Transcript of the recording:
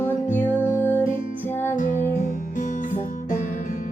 유리창에 썼다.